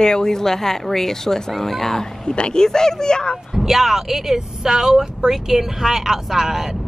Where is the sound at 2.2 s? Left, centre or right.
Left.